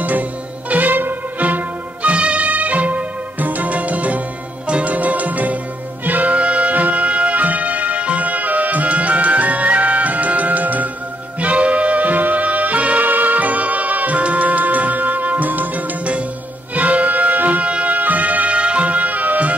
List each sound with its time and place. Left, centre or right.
0.0 s music: right